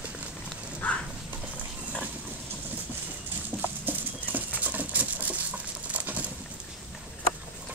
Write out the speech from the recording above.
(no speech)